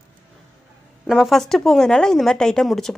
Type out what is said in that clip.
நம்ம ஃபஸ்ட்டு போங்கிறதுனால இந்த மாதிரி டைட்டாக முடிச்சு.